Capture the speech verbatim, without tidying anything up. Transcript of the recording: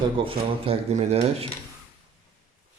Qovşağını təqdim edək.